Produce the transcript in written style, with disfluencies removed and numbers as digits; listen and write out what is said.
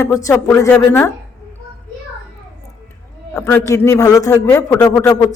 প্রস্রাব পড়ে যাবে না, আপনার কিডনি ভালো থাকবে। ফোঁটা ফোঁটা।